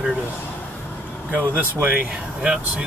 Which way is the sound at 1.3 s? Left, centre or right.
Right.